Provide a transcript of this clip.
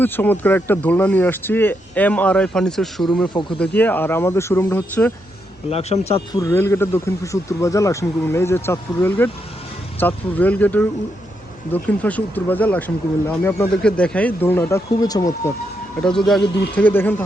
চমৎকার একটা দোলনা নিয়ে আসছি MRI furniture শোরুমের পক্ষ থেকে। আর আমাদের শোরুমটা হচ্ছে লাকসাম চাঁদপুর রেলগেটের দক্ষিণ পাশে উত্তর বাজার, লাকসাম কুমিল্লা। এই যে চাঁদপুর রেলগেট, চাঁদপুর রেলগেটের দক্ষিণ পাশে উত্তর বাজার, লাকসাম কুমিল্লা। আমি আপনাদেরকে দেখাই দোলনাটা খুবই চমৎকার। এটা যদি আগে দূর থেকে দেখেন।